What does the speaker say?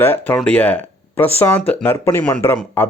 தன்னுடைய பிரசாந்த் நற்பணி மன்றம்.